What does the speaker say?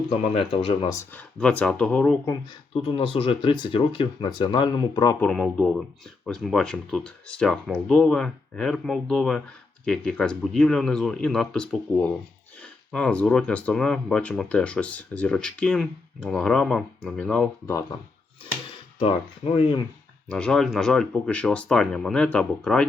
Наступна монета вже в нас 20-го року. Тут у нас вже 30 років національному прапору Молдови. Ось ми бачимо тут стяг Молдови, герб Молдови, таке як якась будівля внизу і надпис по колу. А зворотня сторона бачимо теж ось зірочки, монограма, номінал, дата. Так, ну і, на жаль, поки що остання монета або крайня.